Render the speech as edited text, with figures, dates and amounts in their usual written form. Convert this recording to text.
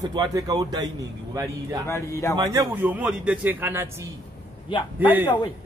Ffe twateekawo dining we baliira. Baliira. Tumanye buli omu olidde kyenkana ki. Yeah, by the way.